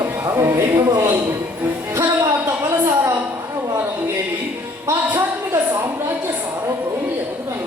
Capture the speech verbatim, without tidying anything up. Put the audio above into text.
భావ వైభవమందు పరమార్థ ఫలసార పారవారము దేవి ఆధ్యాత్మిక సామ్రాజ్య సార్వభౌమ.